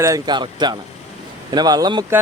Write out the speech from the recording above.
കറക്റ്റാണ്. പിന്നെ വള്ളം മുക്കാൻ.